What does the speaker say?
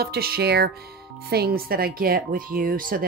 Love to share things that I get with you so that